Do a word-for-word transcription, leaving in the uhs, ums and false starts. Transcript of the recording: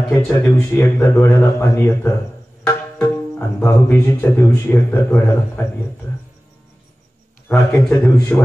राखेच्या दिवशी एकदा डोळ्याला पाणी येतं आणि भाऊबीजेच्या दिवशी एकदा डोळ्याला पाणी येतं. राखेच्या दिवशी.